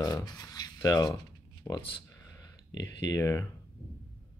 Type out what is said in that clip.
tell what's here.